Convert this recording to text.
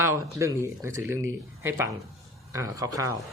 เรื่องนี้หนังสือเรื่องนี้ให้ฟัง คร่าวๆ